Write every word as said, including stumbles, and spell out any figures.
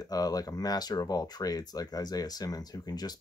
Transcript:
Uh, like a master of all trades, like Isaiah Simmons, who can just